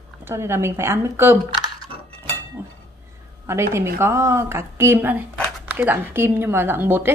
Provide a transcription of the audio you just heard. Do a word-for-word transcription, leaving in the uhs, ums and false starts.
Cho nên là mình phải ăn với cơm. Ở đây thì mình có cả kim nữa này, cái dạng kim nhưng mà dạng bột ấy.